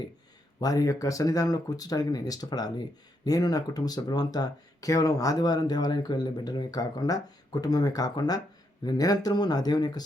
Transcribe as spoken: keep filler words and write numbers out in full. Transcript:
వారి యొక్క సన్నిధానంలో కూర్చోటానికి నేను ఇష్టపడాలి. నేను నా కుటుంబ సభ్యులంతా కేవలం ఆదివారం దేవాలయానికి వెళ్ళే బిడ్డలమే కాకుండా, కుటుంబమే కాకుండా, నిరంతరము నా దేవుని యొక్క.